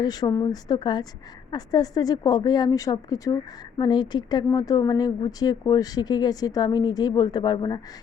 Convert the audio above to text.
সমস্ত কাজ। আস্তে আস্তে যে কবে আমি সব কিছু মানে ঠিকঠাক মতো মানে গুছিয়ে শিখে গেছি তো আমি নিজেই বলতে পারবো না।